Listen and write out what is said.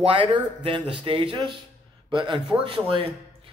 Wider than the stages, but unfortunately,